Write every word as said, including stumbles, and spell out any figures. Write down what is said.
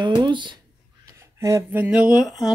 Those. I have vanilla.